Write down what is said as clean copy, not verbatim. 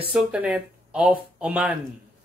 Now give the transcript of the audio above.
Sultanate of Oman.